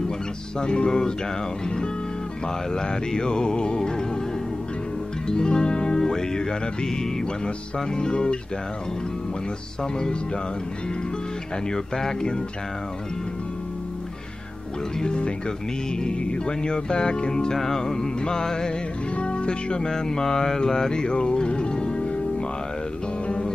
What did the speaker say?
When the sun goes down, my laddie-o? Where you gonna be when the sun goes down, when the summer's done and you're back in town? Will you think of me when you're back in town, my fisherman, my laddie-o, my love?